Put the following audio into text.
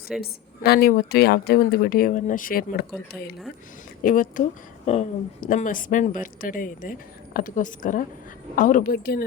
Friends, ನಾನಿವತ್ತು ಯಾವುದೇ ಒಂದು ವಿಡಿಯೋವನ್ನು ಶೇರ್ ಮಾಡ್ಕೊತಾ ಇಲ್ಲ. ಇವತ್ತು ನಮ್ಮ ಹಸ್ಬೆಂಡ್ ಬರ್ತಡೇ ಇದೆ, ಅದಕ್ಕೋಸ್ಕರ ಅವ್ರ ಬಗ್ಗೆ.